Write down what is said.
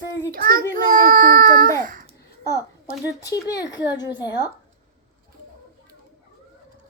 TV맨을 그릴 건데, 먼저 TV를 그려주세요.